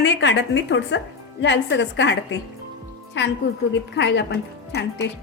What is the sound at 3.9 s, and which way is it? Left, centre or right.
A woman's voice, left.